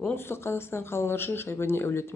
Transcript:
Оңтүстік Қазақстан қалалары үшін Шайбани әулеті.